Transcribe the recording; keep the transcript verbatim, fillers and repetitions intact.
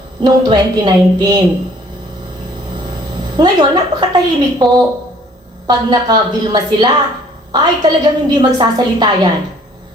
Noong twenty nineteen. Ngayon, napakatahimik po. Pag naka-Vilma sila, ay talagang hindi magsasalita yan.